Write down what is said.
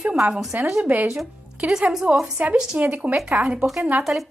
Filmavam cenas de beijo, Chris Hemsworth se abstinha de comer carne porque Natalie